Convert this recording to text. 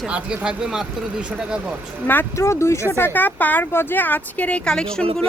আজকে থাকবে মাত্র 200 টাকা গজ। মাত্র 200 টাকা পার গজে আজকের এই কালেকশনগুলো।